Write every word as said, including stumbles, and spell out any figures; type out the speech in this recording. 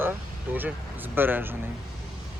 Дуже збережений.